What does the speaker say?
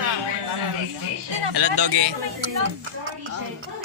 Hello, doggy.